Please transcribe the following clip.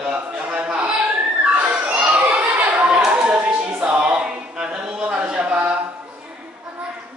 不要害怕。好，等下记得去洗手。啊，再摸摸他的下巴。